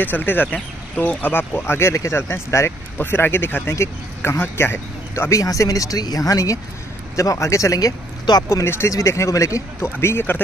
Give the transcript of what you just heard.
चलते जाते हैं। तो अब आपको आगे लेके चलते हैं डायरेक्ट और फिर आगे दिखाते हैं कि कहाँ क्या है। तो अभी यहाँ से मिनिस्ट्री यहाँ नहीं है, जब आप आगे चलेंगे तो आपको मिनिस्ट्रीज भी देखने को मिलेगी। तो अभी ये करते।